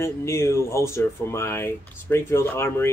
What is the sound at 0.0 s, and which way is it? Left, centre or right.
Speech, centre.